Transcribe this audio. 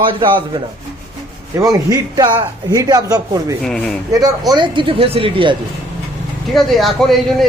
আওয়াজটা আসবে না এবং হিট অ্যাবজর্ব করবে। এটার অনেক কিছু ফেসিলিটি আছে, ঠিক আছে। এখন এই জন্য।